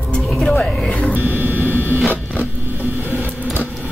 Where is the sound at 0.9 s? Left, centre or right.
Left.